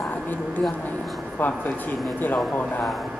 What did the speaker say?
ไม่รู้เรื่องอะไรอย่างเงี้ยค่ะ ความเคยชินในที่เราภาวนา